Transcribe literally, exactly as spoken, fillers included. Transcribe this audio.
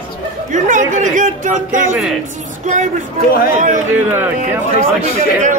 You're not gonna get ten thousand subscribers for a Go ahead. while. Do the camp. Gonna get.